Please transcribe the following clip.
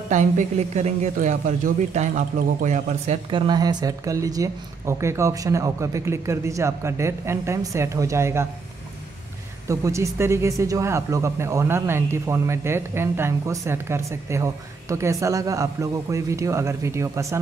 Time पे click करेंगे तो यहाँ पर जो भी टाइम आप लोगों को यहाँ पर सेट करना है सेट कर लीजिए। ओके का ऑप्शन है, ओके पे क्लिक कर दीजिए, आपका date and time set हो जाएगा। तो कुछ इस तरीके से जो है आप लोग अपने ऑनर 90 फ़ोन में date and time को सेट कर सकते हो। तो कैसा लगा आप लोगों को ये वीडियो? अगर वीडियो पसंद